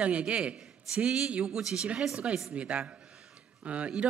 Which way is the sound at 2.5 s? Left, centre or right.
Right.